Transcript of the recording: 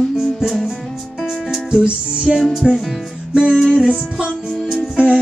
Tú siempre me respondes.